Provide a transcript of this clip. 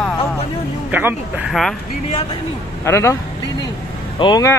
Ha? Lini yata yun eh. Ano no? Lini. Oo nga.